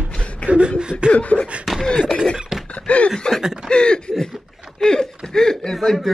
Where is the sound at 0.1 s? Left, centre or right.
Left.